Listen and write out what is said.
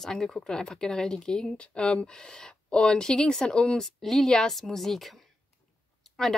Angeguckt oder einfach generell die Gegend. Und hier ging es dann um Lilias Musik. Und